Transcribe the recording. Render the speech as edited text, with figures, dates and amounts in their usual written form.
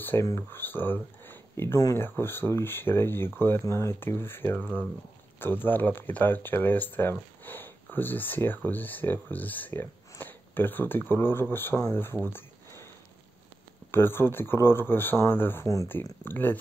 Sei mio custode, illumina, costruisci, reggi, governa, metti fino dalla pietà celeste. Amen. Così sia, così sia, così sia. Per tutti coloro che sono defunti, per tutti coloro che sono defunti.